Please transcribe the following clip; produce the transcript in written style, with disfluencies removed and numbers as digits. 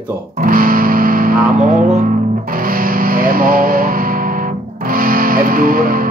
To A-moll, E-moll, F-dur.